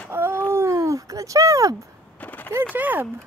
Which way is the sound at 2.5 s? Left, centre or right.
Right.